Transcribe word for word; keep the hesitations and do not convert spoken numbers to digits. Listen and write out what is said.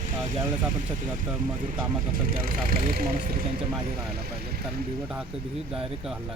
अ, ज्यावेळेस आपण शेतात मजूर कामं करतात, त्यावेळेस आपला एक माणूस तरी त्यांच्या मागे राहायला पाहिजे, कारण बिबट हा कधीही डायरेक्ट हल्ला.